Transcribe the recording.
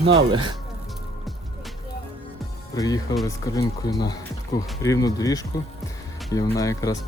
Погнали! Приїхали з Каринкою на таку рівну доріжку, і вона якраз.